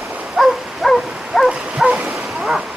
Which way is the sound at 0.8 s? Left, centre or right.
Centre.